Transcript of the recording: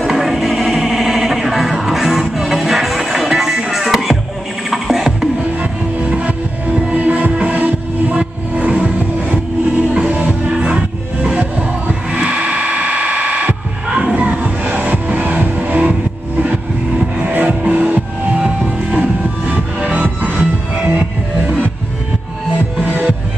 Smell of massacre seems to be the only.